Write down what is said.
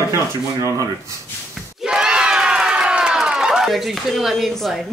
It counts, you won your own 100. Yeah! Actually, you shouldn't let me play.